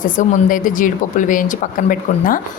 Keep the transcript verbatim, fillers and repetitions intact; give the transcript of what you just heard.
ముందైతే జీడిపప్పులు వేయించి పక్కన పెట్టుకుంటున్నా.